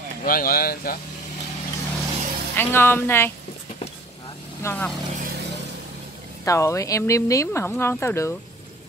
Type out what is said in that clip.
Rồi ngồi sao? Ăn ngon không nay? Ngon không? Trời ơi, em nêm nếm mà không ngon tao được.